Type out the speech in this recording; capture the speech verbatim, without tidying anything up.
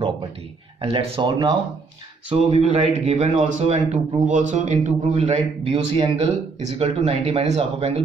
Property. And let's solve now. So we will write given also and to prove also. In to prove, we'll write B O C angle is equal to ninety minus half of angle.